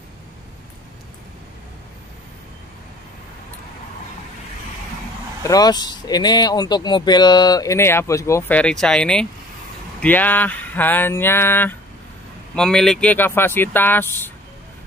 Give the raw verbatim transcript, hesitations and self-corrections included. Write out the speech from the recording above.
Terus ini untuk mobil ini ya bosku, Verica ini dia hanya memiliki kapasitas.